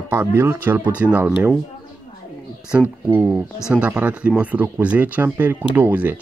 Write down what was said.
Capabil, cel puțin al meu, sunt aparate de măsură cu 10 amperi, cu 20.